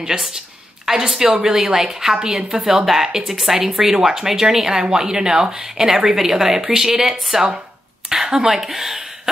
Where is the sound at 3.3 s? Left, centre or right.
Centre.